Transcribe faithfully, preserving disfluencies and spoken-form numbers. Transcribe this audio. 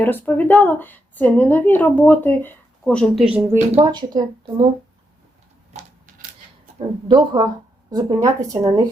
Розповідала. Це не нові роботи, кожен тиждень ви їх бачите, тому довго зупинятися на них.